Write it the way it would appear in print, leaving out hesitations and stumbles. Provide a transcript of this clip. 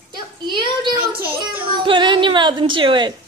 You do I can't do it. Put it in your mouth and chew it.